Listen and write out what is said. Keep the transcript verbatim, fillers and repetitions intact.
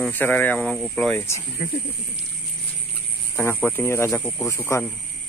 Serarea Mamang Uploy. Tengah peuting ieu ajak kurusukan.